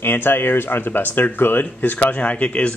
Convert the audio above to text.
Anti-airs aren't the best. They're good. His crouching high kick is